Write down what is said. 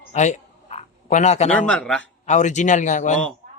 Ay, kuan na kanang Normal ra. Original nga kuan. Oh.